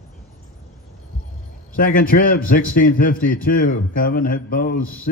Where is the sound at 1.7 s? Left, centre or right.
Left.